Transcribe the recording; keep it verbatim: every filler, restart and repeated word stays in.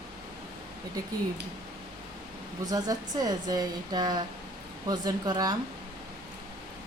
এটা কি বোঝা যাচ্ছে যে এটা ফ্রোজেন করা আম?